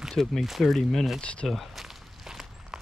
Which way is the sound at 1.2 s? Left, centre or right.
Left.